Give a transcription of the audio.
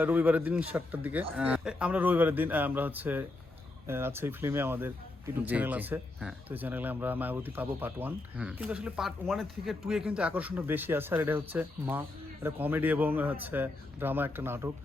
রবিবারের দিন 7টার দিকে। আমরা রবিবারের দিন আমরা হচ্ছে রাজশাহী ফিল্মে আমাদের ইউটিউব চ্যানেল আছে। তো এই চ্যানেলে আমরা মায়াবতী পাবো পার্ট 1। কিন্তু আসলে পার্ট 1-এর থেকে 2 এ কিন্তু আকর্ষণটা বেশি আছে। আর এটা হচ্ছে মা, এটা কমেডি এবং হচ্ছে ড্রামা একটা নাটক।